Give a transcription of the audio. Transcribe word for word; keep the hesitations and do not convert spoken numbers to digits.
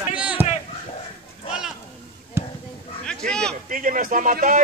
Πήγαινε, πήγαινε, σταματάει.